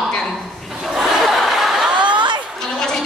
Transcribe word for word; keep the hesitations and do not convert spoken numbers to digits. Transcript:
กัน มาแล้ววันที่